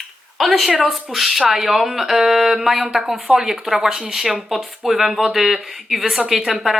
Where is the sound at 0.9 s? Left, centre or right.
Centre.